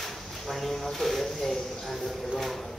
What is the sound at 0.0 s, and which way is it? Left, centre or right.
Speech, centre.